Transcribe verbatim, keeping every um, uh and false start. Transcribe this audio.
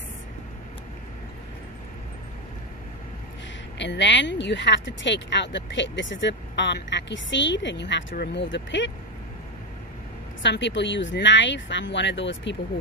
And then you have to take out the pit. This is the um, ackee seed, and you have to remove the pit. Some people use knife. I'm one of those people who